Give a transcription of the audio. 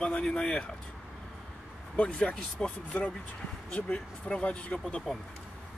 Na nie najechać. Bądź w jakiś sposób zrobić, żeby wprowadzić go pod oponę.